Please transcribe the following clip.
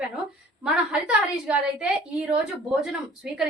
మన హరిత హరీష్ గారు అయితే ఈ రోజు భోజనం.